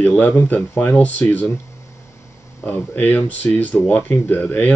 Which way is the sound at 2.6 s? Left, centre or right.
Left.